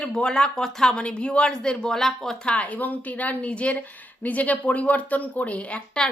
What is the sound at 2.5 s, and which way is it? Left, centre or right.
Speech, left.